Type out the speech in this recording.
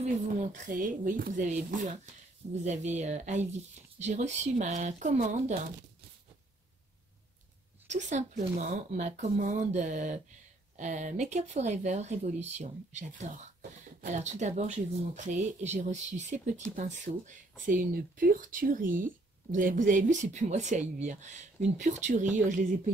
Je vais vous montrer, oui, vous avez vu, hein, vous avez Ivy. J'ai reçu ma commande, tout simplement ma commande Make Up For Ever Révolution. J'adore. Alors tout d'abord, je vais vous montrer, j'ai reçu ces petits pinceaux. C'est une pure tuerie. Vous avez vu, c'est plus moi, c'est Ivy. Hein. Une pure tuerie, je les ai payés.